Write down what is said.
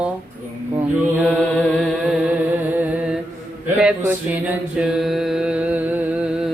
긍휼 베푸시는 주.